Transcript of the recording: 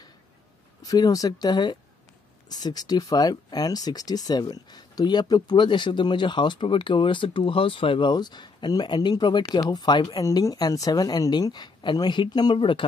फिर हो सकता है 65 एंड 67। तो ये आप लोग पूरा देख सकते हो। मैं जो हाउस प्रोवाइड किया हुआ है 2 house 5 house and मैं एंडिंग प्रोवाइड किया हूँ 5 ending and 7 ending and मैं हिट नंबर पर रखा।